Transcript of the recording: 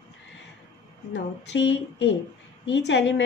Now 3a, each element.